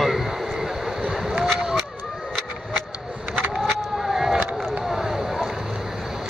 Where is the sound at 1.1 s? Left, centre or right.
Centre.